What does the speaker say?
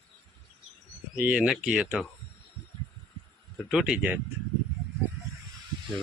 એ નક્કી હતો તો તૂટી જાય.